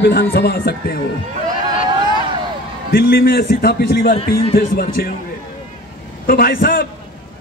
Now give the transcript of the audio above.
विधानसभा आ सकते हैं वो। दिल्ली में ऐसी था, पिछली बार 3 थे, इस बार 6 होंगे। तो भाई साहब।